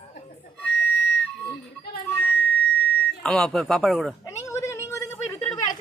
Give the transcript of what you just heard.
ஆமாம், அப்போ பாப்பாட கூட. நீங்க ஊதுங்க, நீங்க ஊதுங்க, போய் ருத்ரன் போய்.